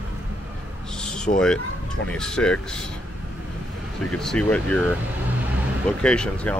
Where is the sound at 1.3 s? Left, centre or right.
Left.